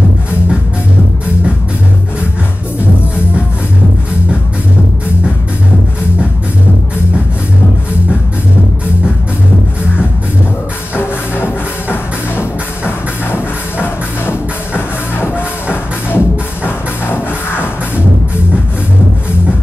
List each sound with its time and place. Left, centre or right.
11.0 s music: left